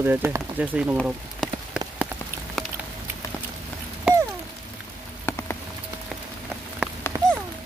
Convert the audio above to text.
ចេះស៊ីនំរ៉ុប។